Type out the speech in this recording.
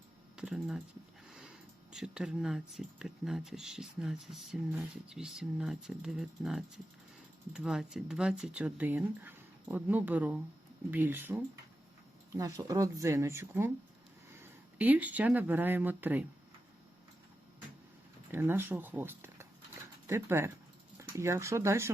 13, 14, 15, 16, 17, 18, 19, 20, 21. Одну беру більшу, нашу родзиночку, і ще набираємо 3 для нашого хвостика. Тепер, якщо далі.